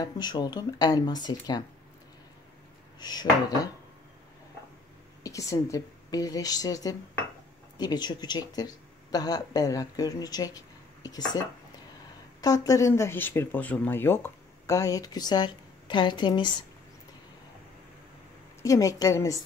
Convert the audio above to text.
Yapmış olduğum elma sirkem. Şöyle ikisini de birleştirdim. Dibe çökecektir. Daha berrak görünecek ikisi. Tatlarında hiçbir bozulma yok. Gayet güzel, tertemiz. Yemeklerimiz.